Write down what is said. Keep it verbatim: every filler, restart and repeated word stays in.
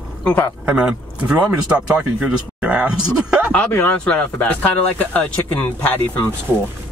Okay. Hey man, if you want me to stop talking, you could just asked. I'll be honest right off the bat. It's kind of like a, a chicken patty from school.